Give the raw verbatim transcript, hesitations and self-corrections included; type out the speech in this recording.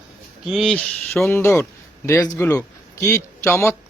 কি সুন্দর ড্রেসগুলো, কি চমৎকার।